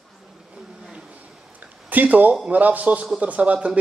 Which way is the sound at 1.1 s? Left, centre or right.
Right.